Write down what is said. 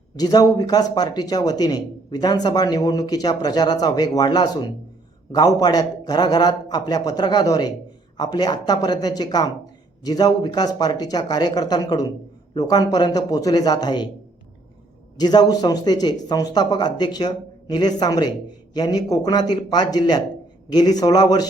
जिजाऊ विकास पार्टीच्या वतीने विधानसभा निवडणुकीच्या प्रचाराचा वेग वाढला असून गावपाड्यात घराघरात आपल्या पत्रकाद्वारे आपले आत्तापर्यंतचे काम जिजाऊ विकास पार्टीच्या कार्यकर्त्यांकडून लोकांपर्यंत पोहोचवले जात आहे. जिजाऊ संस्थेचे संस्थापक अध्यक्ष निलेश सांबरे यांनी कोकणातील 5 जिल्ह्यात गेली 16 वर्ष.